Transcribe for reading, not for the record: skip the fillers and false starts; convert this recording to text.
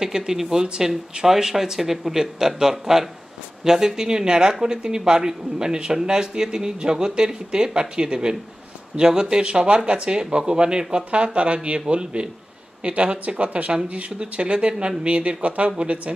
থেকে তিনি বলছেন শয়ে শয়ে ছেলেপুলের তার দরকার, যাদের তিনি ন্যাড়া করে তিনি বাড়ি মানে সন্ন্যাস দিয়ে তিনি জগতের হিতে পাঠিয়ে দেবেন, জগতের সবার কাছে ভগবানের কথা তারা গিয়ে বলবে। এটা হচ্ছে কথা। স্বামীজি শুধু ছেলেদের নন, মেয়েদের কথাও বলেছেন।